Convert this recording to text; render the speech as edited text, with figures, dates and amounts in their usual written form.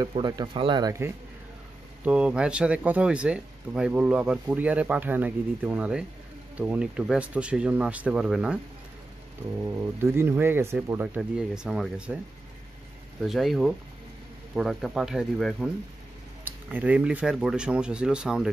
প্রোডাক্টটা ফালায় রাখে। তো ভাইয়ের সাথে কথা হয়েছে, তো ভাই বললো আবার কুরিয়ারে পাঠায় নাকি দিতে ওনারে, তো উনি একটু ব্যস্ত সেই জন্য আসতে পারবে না। তো 2 দিন হয়ে গেছে প্রোডাক্টটা দিয়ে গেছে আমার কাছে। তো যাই হোক, প্রোডাক্টটা পাঠায় দিব এখন। এটা এমপ্লিফায়ার বোর্ডের সমস্যা ছিল সাউন্ডের।